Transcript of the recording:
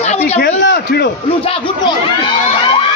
खेल न छिटो। लु जा, गुड बल।